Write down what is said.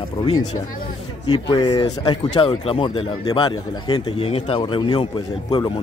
Provincia y pues ha escuchado el clamor de varias de la gente, y en esta reunión pues el pueblo.